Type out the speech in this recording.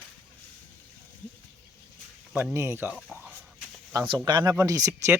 วันนี้ก็หลังสงกรานต์ครับ วันตี้ 17